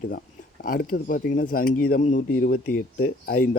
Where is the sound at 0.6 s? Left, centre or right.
Left.